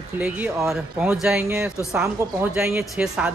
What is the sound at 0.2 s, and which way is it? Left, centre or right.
Speech, centre.